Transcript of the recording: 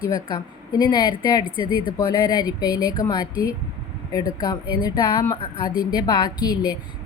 വെക്കാം. ഇനി നേരത്തെ അടിച്ചത് ഇതുപോലെ ഒരു അരിപ്പയിലേക്ക് മാറ്റി എടുക്കാം. എന്നിട്ട് അതിന്റെ ബാക്കിയില്ലേ,